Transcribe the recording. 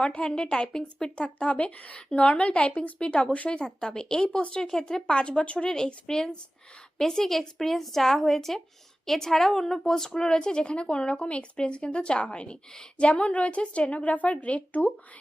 Short হ্যান্ডে typing speed থাকতে হবে, normal typing speed অবশ্যই থাকতে হবে। এই পোস্টের ক্ষেত্রে 5 বছরের experience, basic experience চাওয়া হয়েছে। এছাড়াও অন্য পোস্টগুলো রয়েছে যেখানে কোনো রকম এক্সপিরিয়েন্স কিন্তু চাওয়া হয়নি। যেমন রয়েছে স্টেনোগ্রাফার গ্রেড 2।